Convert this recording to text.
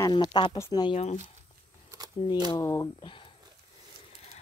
Matapos na yung niyog.